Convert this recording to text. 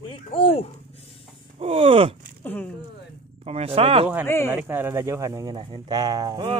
Pemirsa. Rada jauhan, penarik rada jauhan ngeunah. Tah.